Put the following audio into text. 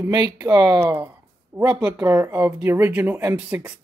Make a replica of the original M16.